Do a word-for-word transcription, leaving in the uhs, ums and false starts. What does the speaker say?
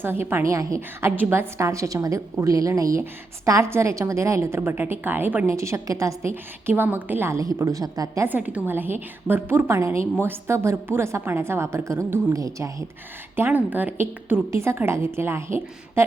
हे पाणी आहे, अजिबात स्टार्च याच्यामध्ये उरलेलं नाही आहे. स्टार्च जर याच्यामध्ये राहिलं तर बटाटे काळे पडण्याची शक्यता असते किंवा मग ते लालही पडू शकतात. त्यासाठी तुम्हाला हे भरपूर पाण्याने मस्त भरपूर असा पाण्याचा वापर करून धुवून घ्यायचे आहेत. त्यानंतर एक तुरटीचा खडा घेतलेला आहे. तर.